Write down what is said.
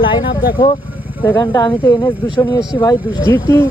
Line up দেখো। তো এখানটা আমি তো NS 200 নিয়ে এসেছি ভাই, GT।